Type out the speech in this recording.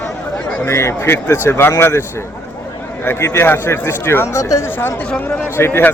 উনি ফিরতেছে বাংলাদেশে। এক ইতিহাসের সৃষ্টি হচ্ছে। আমরা তো এই যে শান্তি সংগ্রামে সে ইতিহাস।